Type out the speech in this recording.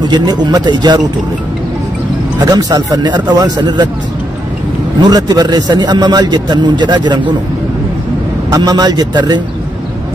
Jennee ummata ijaaruu turre. Hagam saalfanne har'a waan san irratti nurratti barreessanii amma maal jettan nuun jedhaa jiran kuno. Amma maal jettarree?